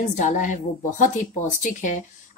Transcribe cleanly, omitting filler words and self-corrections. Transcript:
डाला है वो बहुत ही पौष्टिक है।